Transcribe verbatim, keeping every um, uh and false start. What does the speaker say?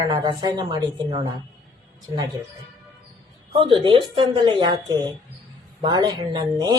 ರಸಾಯನ ಮಾಡಿ ತಿನ್ನೋಣ, ಚೆನ್ನಾಗಿರುತ್ತೆ. ಹೌದು, ದೇವಸ್ಥಾನದಲ್ಲೇ ಯಾಕೆ ಬಾಳೆಹಣ್ಣನ್ನೇ?